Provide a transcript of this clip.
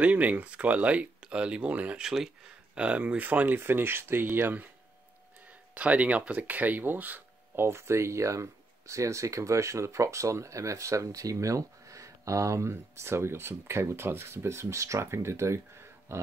Good evening. It's quite late, early morning actually. We finally finished the tidying up of the cables of the CNC conversion of the Proxxon MF70 mill. So we got some cable ties, some bits of strapping to do.